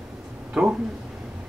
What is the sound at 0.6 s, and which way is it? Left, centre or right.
Speech, centre.